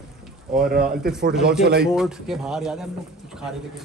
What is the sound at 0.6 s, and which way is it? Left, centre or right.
Speech, right.